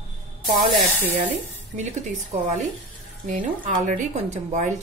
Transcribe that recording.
పాలు యాడ్ చేయాలి. మిల్క్ తీసుకోవాలి. నేను ఆల్రెడీ కొంచెం బాయిల్